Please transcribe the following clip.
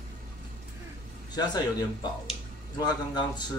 其实他有点饱了，因为他刚刚吃。